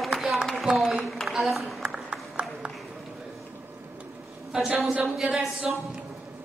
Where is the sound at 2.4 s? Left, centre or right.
Right.